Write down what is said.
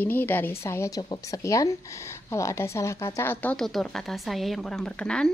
Ini dari saya cukup sekian. Kalau ada salah kata atau tutur kata saya yang kurang berkenan,